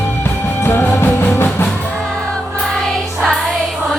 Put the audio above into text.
เธอมี ไม่ใช่คน